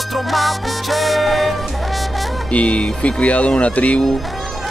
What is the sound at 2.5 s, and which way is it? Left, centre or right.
Speech, centre.